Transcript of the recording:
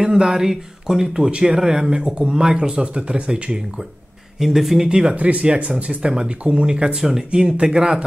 Calendari con il tuo CRM o con Microsoft 365. In definitiva, 3CX è un sistema di comunicazione integrata.